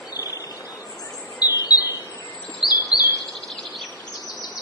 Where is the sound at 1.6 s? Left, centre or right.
Left.